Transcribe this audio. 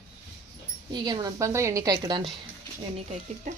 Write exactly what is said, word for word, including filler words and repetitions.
ಈಗೇನು ಮಾಡೋಣಪ್ಪ ಅಂದ್ರೆ ಎಣ್ಣೆ ಕಾಯಿ ಕಿಡನ್ರಿ. ಎಣ್ಣೆ ಕಾಯಿ ಕಿಟ್ಟು.